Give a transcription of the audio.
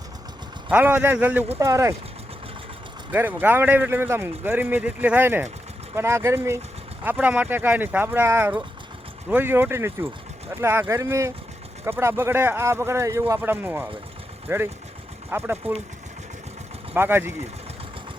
હાલો અત્યારે જલ્દી ઉતાર રાખ. ગામડે એટલે મેં આમ ગરમી એટલી થાય ને, પણ આ ગરમી આપણા માટે કાંઈ નહીં થાય. આપણે આ રોજી રોટી નથી, એટલે આ ગરમી કપડાં બગડે, આ બગડે એવું આપણામાં ન આવે. રેડી? આપણે ફૂલ બાકાજી ગઈ.